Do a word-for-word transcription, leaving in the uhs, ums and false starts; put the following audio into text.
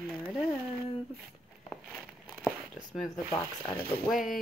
And there it is. Just move the box out of the way.